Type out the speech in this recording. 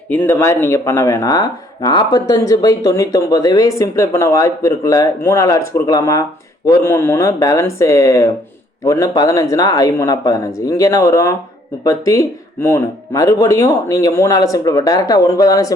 இந்த மாதிரி நீங்கள் பண்ண வேணாம். 45/99வே சிம்ப்ளை பண்ண வாய்ப்பு இருக்குல்ல. மூணால் அடிச்சு கொடுக்கலாமா? ஒரு மூணு மூணு, பேலன்ஸு ஒன்று, 15னா ஐ மூணா 15. இங்கே என்ன வரும்? 33. மறுபடியும் நீங்கள் மூணால் சிம்பிளை, டேரெக்டாக ஒன்பதாலும்.